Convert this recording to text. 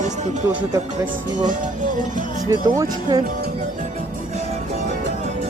Тут тоже так красиво. Цветочки.